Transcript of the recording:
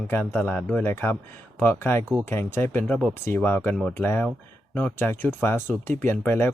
การตลาดด้วยแหละครับ เพราะค่ายคู่แข่งใช้เป็นระบบ4วาล์วกันหมดแล้ว นอกจากชุดฝาสูบที่เปลี่ยนไปแล้ว